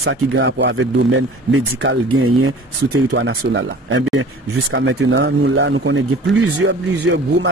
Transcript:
Sa ki gen rapò avèk domèn medikal genyen sou teritwa nasyonal la. Enben, jiska mentenan, nou la, nou konnen gen plizyè, plizyè gwo.